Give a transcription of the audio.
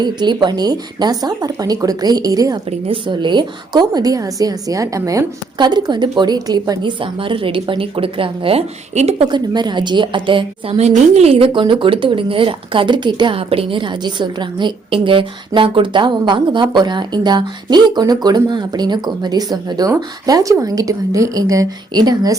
இட்லி பண்ணி நான் சாம்பார் பண்ணி கொடுக்குறேன் இரு அப்படின்னு சொல்லி கோமதி ஆசை ஆசையாக நம்ம கதிருக்கு வந்து பொடி இட்லி பண்ணி சாம்பார் ரெடி பண்ணி கொடுக்குறாங்க. இந்த பக்கம் நம்ம ராஜி, அத்தை சம நீங்களே இதை கொண்டு கொடுத்து விடுங்க கதிர்கிட்ட அப்படின்னு ராஜி சொல்கிறாங்க. எங்க நான் கொடுத்தா அவன் வாங்க வா போறான், இந்தா நீ கொண்டு கொடுமா அப்படின்னு கோமதி சொன்னதும் ராஜி வாங்கிட்டு வந்து எங்க இந்தாங்க.